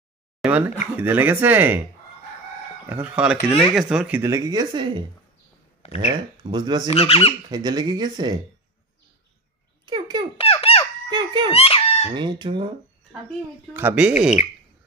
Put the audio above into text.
মানে খিদে লেগেছে? এখন সকালে খিদে লেগে গেছে তোর? খিদে লেগে গেছে? হ্যাঁ, বুঝতে পারছিস না কি খিদে লেগে গেছে? কেউ কেউ কেউ কেউ মিঠু খাবি? মিঠু খাবি?